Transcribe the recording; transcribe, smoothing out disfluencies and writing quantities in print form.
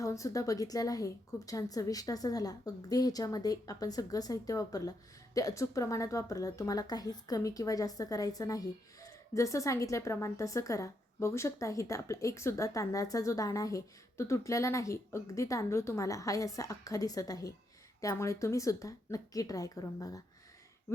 खाऊनसुद्धा बघितलेला आहे, खूप छान चविष्ट असा झाला. अगदी ह्याच्यामध्ये आपण सगळं साहित्य वापरलं ते अचूक प्रमाणात वापरलं, तुम्हाला काहीच कमी किंवा जास्त करायचं नाही. जसं सांगितलं प्रमाण तसं करा. बघू शकता इथं आपला एकसुद्धा तांदळाचा जो दाणा आहे तो तुटलेला नाही, अगदी तांदूळ तुम्हाला हा असा अख्खा दिसत आहे. त्यामुळे तुम्हीसुद्धा नक्की ट्राय करून बघा.